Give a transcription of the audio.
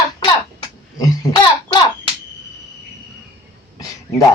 Clap, clap, clap, clap. இந்தா.